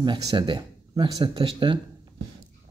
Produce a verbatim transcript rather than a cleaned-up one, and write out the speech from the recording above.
Məqsədi. Məqsəd təkdə.